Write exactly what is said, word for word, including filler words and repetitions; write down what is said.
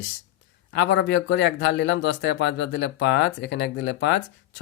আবারও বিয়োগ করি, এক ধার নিলাম, দশ থেকে পাঁচ বাদ দিলে পাঁচ, এখানে এক দিলে পাঁচ।